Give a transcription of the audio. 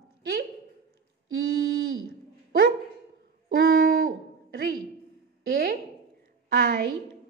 E, E, U, ಊ, ರಿ, A, I.